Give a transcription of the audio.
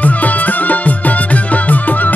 (no speech)